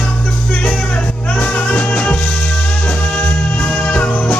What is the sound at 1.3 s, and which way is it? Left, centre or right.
Music, left.